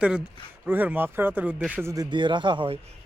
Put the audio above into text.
রুহের মাগফিরাতের উদ্দেশ্যে যদি দিয়ে রাখা হয়।